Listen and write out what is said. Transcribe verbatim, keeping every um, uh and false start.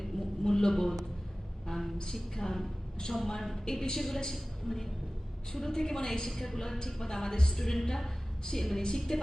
মূল্যবোধ, শিক্ষা, সম্মান, এই বিষয়গুলো মানে শুরু থেকে মনে হয় এই শিক্ষাগুলো ঠিকমতো আমাদের স্টুডেন্টরা মানে শিখতে।